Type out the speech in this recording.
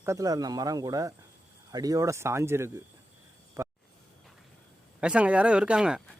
பக்கத்தில் இருந்த மரம் கூட அடியோட சாஞ்சிருக்கு. வயசாங்க யாரோ இருக்காங்க.